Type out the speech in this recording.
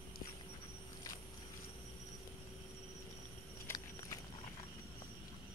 (no speech)